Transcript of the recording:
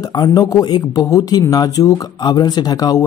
अंडों को एक बहुत ही नाजुक आवरण से ढका हुआ।